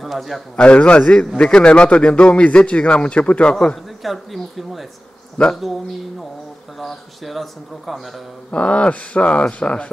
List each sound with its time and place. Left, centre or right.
0.0 s a man's voice: centre
0.6 s a man's voice: left
4.0 s speech: centre
6.8 s speech: centre
8.5 s a man's voice: left